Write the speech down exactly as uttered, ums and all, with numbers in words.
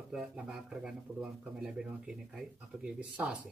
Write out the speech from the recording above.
ළඟා කරගන්න පුළුවන්කම ලැබෙනවා කියන එකයි අපගේ විශ්වාසය.